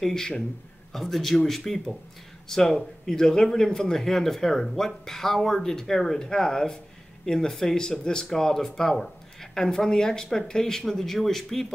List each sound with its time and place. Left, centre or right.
0.0 s a man's voice: centre